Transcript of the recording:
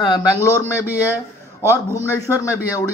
बेंगलोर में भी है और भुवनेश्वर में भी है।